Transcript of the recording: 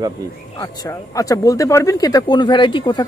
Piece. আচ্ছা আচ্ছা, বলতে পারবেন কি এটা কোন ভ্যারাইটি, কোথা?